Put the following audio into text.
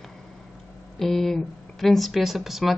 И, в принципе, если посмотреть,